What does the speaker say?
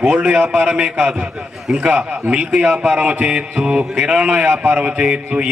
Gold వ్యాపారమే కాదు, ఇంకా మిల్క్ వ్యాపారం చేయొచ్చు, కిరాణా వ్యాపారం చేయొచ్చు.